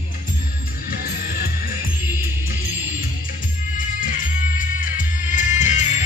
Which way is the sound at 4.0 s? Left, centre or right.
Left.